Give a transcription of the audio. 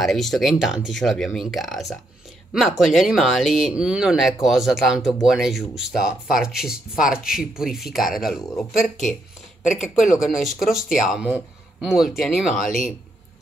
Visto che in tanti ce l'abbiamo in casa. Ma con gli animali non è cosa tanto buona e giusta farci purificare da loro. Perché? Perché quello che noi scrostiamo, molti animali